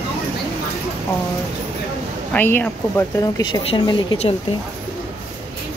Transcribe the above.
और आइए आपको बर्तनों के सेक्शन में लेके चलते हैं।